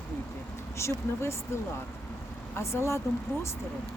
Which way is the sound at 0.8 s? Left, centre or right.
Left.